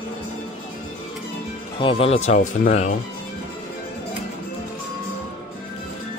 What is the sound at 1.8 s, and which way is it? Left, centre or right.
Speech, left.